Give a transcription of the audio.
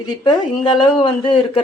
இது இப்போ இந்த அளவு வந்து இருக்கிற.